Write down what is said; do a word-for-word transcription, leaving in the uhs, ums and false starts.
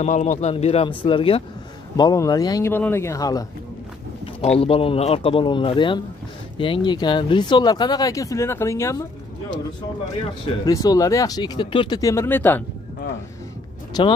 Ma'lumotlarni beramiz sizlarga. Balonlar yangi balon ekan hali. Oldi balonlar, orqa balonlari ham yangi ekan. Risollar qanaqa aka, usulina qilinganmi? Yo'q, risollari yaxshi. Risollari yaxshi. Ikkita, to'rtta temir metan. Ha. Chama.